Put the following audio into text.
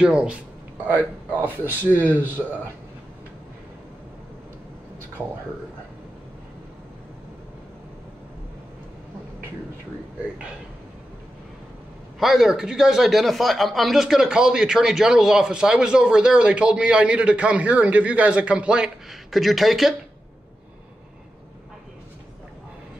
General's office is, let's call her. 1, 2, 3, 8. Hi there, could you guys identify? I'm just going to call the Attorney General's office. I was over there. They told me I needed to come here and give you guys a complaint. Could you take it? I did. So.